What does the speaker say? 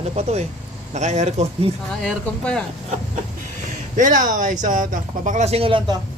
Ano pa to eh? Naka-aircon. Naka-aircon pa yan. Yan lang, okay. So, ito. Pabaklasin ko lang to.